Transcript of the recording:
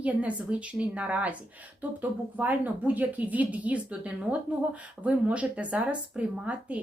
Незвичний наразі. Тобто буквально будь-який від'їзд один одного ви можете зараз сприймати.